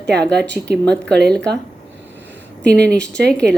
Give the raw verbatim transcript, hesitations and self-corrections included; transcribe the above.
त्यागाची किंमत कळेल का? तिने निश्चय केला.